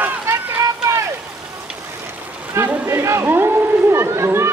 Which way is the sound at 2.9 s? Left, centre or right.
Right.